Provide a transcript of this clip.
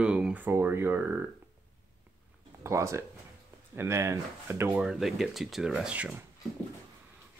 Room for your closet, and then a door that gets you to the restroom.